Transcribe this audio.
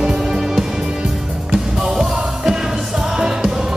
I walk down the sidewalk.